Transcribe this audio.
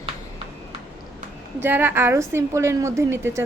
যারা আরও সিম্পলের মধ্যে নিতে চাচ্ছেন।